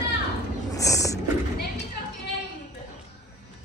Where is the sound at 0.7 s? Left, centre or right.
Centre.